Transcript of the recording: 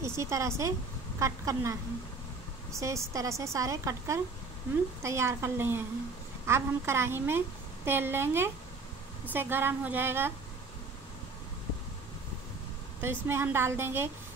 इसी तरह से कट करना है। इसे इस तरह से सारे कट कर हम तैयार कर लिए हैं। अब हम कढ़ाई में तेल लेंगे, इसे गर्म हो जाएगा तो इसमें हम डाल देंगे।